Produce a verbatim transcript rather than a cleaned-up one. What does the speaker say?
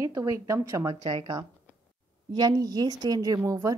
तो वो एकदम चमक जाएगा। यानी ये स्टेन रिमूवर।